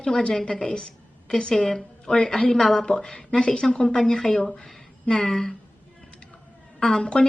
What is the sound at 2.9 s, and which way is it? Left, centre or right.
A woman's voice, left.